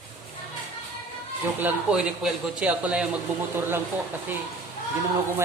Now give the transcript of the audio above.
Joke lang po, hindi po yan kotse. Ako lang yung magmumotor lang po kasi hindi naman ako.